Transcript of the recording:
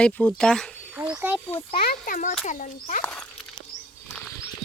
పూత. వంకాయ పూత, టమోటాలు ఉంటా.